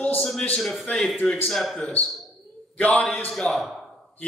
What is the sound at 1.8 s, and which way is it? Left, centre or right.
Speech, left.